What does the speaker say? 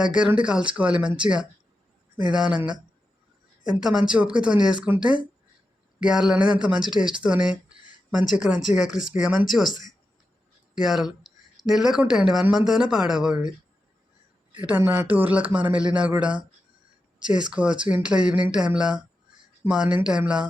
దగ్గరుండి కాల్చుకోవాలి మంచిగా నిదానంగా. ఎంత మంచి ఓపికతో చేసుకుంటే గారెలు అనేది అంత మంచి టేస్ట్తోనే మంచి క్రంచీగా క్రిస్పీగా మంచిగా వస్తాయి గారెలు. నిల్వకుంటాయండి, 1 మంత్ అయినా పాడవవు ఇవి. ఎటన్నా టూర్లకు మనం వెళ్ళినా కూడా చేసుకోవచ్చు. ఇంట్లో ఈవినింగ్ టైంలో, మార్నింగ్ టైంలో.